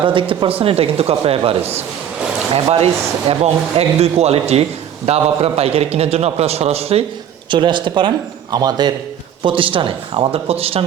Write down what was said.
আপনারা দেখতে পাচ্ছেন এটা কিন্তু আপনার এভারেজ এবং 1-2 কোয়ালিটি ডাব আপনারা পাইকারি কেনার জন্য আপনারা সরাসরি চলে আসতে পারেন আমাদের প্রতিষ্ঠানে। আমাদের প্রতিষ্ঠান।